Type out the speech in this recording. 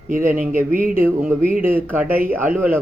இதை நீங்கள் உங்கள் வீடு, கடை, அலுவலகம்.